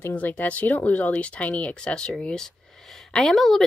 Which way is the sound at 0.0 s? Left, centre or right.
Left.